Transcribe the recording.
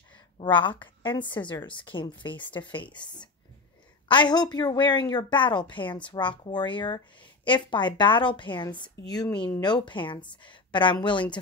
Rock and Scissors came face to face. I hope you're wearing your battle pants, Rock Warrior. If by battle pants you mean no pants, but I'm willing to